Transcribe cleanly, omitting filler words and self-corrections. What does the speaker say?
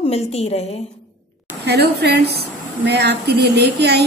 मिलती रहे। Hello friends, मैं आपके लिए लेके आई।